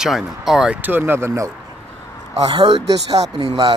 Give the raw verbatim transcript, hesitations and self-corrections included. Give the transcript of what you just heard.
China. All right, to another note. I heard this happening last.